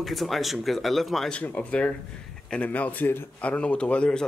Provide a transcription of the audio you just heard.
Get some ice cream because I left my ice cream up there and it melted. I don't know what the weather is.